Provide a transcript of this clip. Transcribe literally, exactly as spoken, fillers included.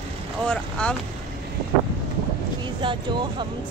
और अब पिज़्ज़ा जो हम।